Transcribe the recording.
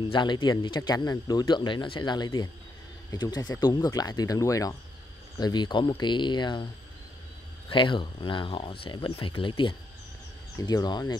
Ra lấy tiền thì chắc chắn là đối tượng đấy nó sẽ ra lấy tiền, thì chúng ta sẽ túm ngược lại từ đằng đuôi đó, bởi vì có một cái khe hở là họ sẽ vẫn phải lấy tiền. Thì điều đó này.